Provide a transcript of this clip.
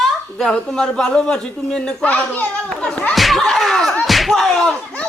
দেখো, তোমার ভালোবাসি, তুমি এনে কহারো।